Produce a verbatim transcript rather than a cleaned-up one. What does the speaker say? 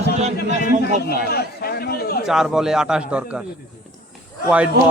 চার বলে আটাশ দরকার। Wide ball.